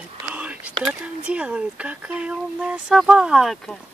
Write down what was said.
Ой, что там делают? Какая умная собака.